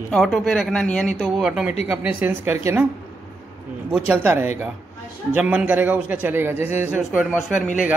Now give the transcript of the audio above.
Auto पे रखना नहीं है, नहीं तो वो ऑटोमेटिक अपने सेंस करके ना वो चलता रहेगा, जब मन करेगा उसका चलेगा, जैसे जैसे उसको एटमॉस्फेयर मिलेगा।